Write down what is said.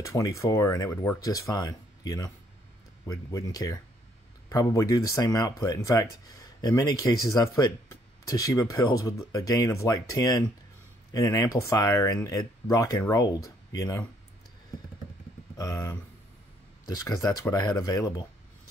24 and it would work just fine, you know, wouldn't care. Probably do the same output. In fact, in many cases, I've put Toshiba pills with a gain of like 10 in an amplifier and it rock and rolled, you know, just because that's what I had available.